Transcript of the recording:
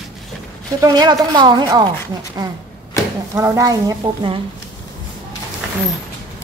คือตรงนี้เราต้องมองให้ออกเนี่ย อ่ะเนี่ยพอเราได้อย่างเงี้ยปุ๊บนะ นี่